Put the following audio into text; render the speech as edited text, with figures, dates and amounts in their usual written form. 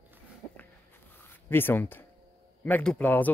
Viszont megduplázódott.